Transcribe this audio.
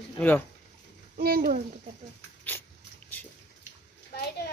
ఇగో. నేను. బయట.